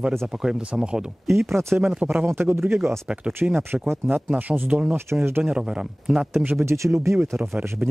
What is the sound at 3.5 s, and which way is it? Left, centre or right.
Speech, right.